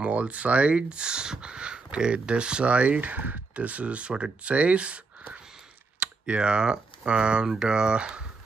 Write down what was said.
All sides. Okay, this side, this is what it says. Yeah, and